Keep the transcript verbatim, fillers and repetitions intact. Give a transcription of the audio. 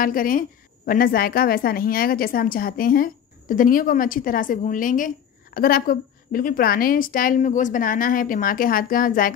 करें, वरना जायका वैसा नहीं आएगा जैसा हम चाहते हैं। तो धनिया को हम अच्छी तरह से भून लेंगे। अगर आपको बिल्कुल पुराने स्टाइल में गोश्त बनाना है, अपने माँ के हाथ का जायका।